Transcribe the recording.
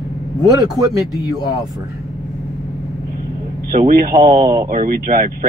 What equipment do you offer? So we haul or we drive freight.